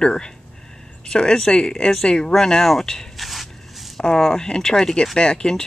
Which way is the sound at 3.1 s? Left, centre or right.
Centre.